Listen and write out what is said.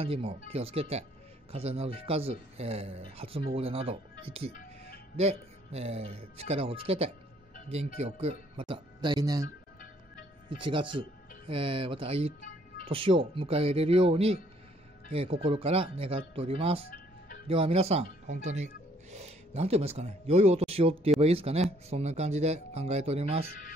理も気をつけて、風邪などひかず、初詣など行きで、力をつけて元気よく、また来年1月、またいい年を迎えれるように、心から願っております。では皆さん、本当に、何て言いますかね、良いお年をって言えばいいですかね。そんな感じで考えております。